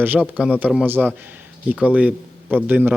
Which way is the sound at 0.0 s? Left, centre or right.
Right.